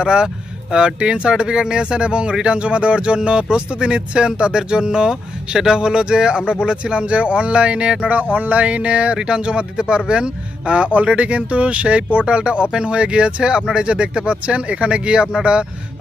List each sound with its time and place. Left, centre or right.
0.0 s speech: right
8.1 s speech: right